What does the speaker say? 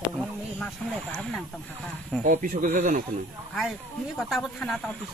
Ma songlai ba nang tongkha ta. Office o jaja no kheno? Ai, ni ko tabo thana ta office.